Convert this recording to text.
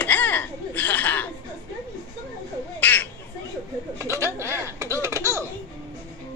含有综合口味，三种可口全新口味。